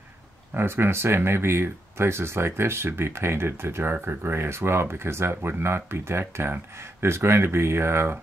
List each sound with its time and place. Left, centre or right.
0.6 s speech: right